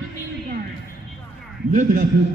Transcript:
Le drapeau.